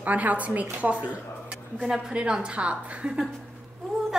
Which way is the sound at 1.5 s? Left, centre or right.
Centre.